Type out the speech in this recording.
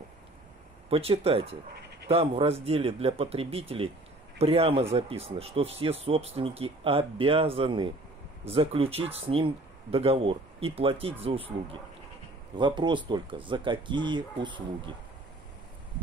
Почитайте, там в разделе для потребителей прямо записано, что все собственники обязаны заключить с ним договор и платить за услуги. Вопрос только, за какие услуги?